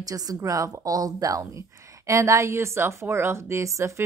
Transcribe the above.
Just grab all Downy. And I use 4 of these.